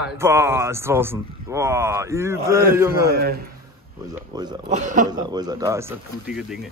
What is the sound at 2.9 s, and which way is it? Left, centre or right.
Speech, right.